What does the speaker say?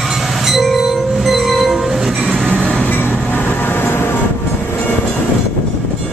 (no speech)